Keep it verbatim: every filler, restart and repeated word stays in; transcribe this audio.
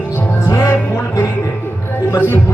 જે ભૂલ કરી છે એ બધી ભૂલ.